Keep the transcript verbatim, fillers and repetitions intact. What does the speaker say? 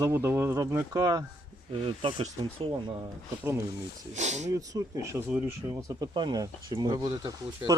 Заводу виробника е, також свинцова на капроновій нитці. Вони відсутні, зараз вирішуємо це питання, чи ми Ви будете получати.